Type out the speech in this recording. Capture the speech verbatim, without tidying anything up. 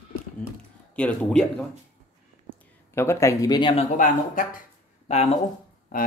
Ừ. Kia là tủ điện các bác. Kéo cắt cành thì bên em đang có ba mẫu cắt, ba mẫu. À,